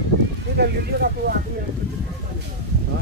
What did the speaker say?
ठीक है, लीजिएगा तो आदमी।